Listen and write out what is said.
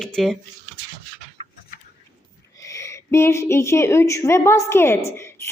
1, 2, 3 ve basket.